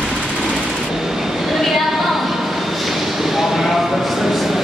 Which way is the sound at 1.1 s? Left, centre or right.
Centre.